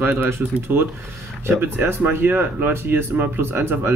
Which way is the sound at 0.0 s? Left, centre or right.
Right.